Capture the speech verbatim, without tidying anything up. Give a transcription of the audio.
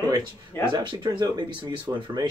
Which yep. was actually turns out maybe some useful information.